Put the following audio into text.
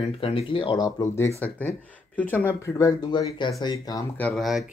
Paint करने के लिए, और आप लोग देख सकते हैं। फ्यूचर में फीडबैक दूंगा कि कैसा ये काम कर रहा है।